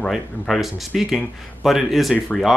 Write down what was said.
right, and practicing speaking, but it is a free